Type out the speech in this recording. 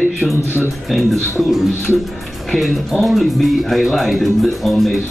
And schools can only be highlighted on a